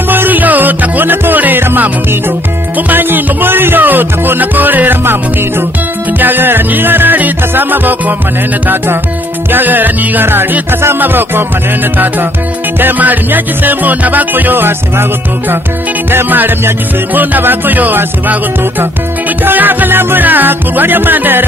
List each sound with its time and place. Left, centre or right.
0.1 s music: right
9.5 s music: right
12.7 s music: right
16.1 s music: right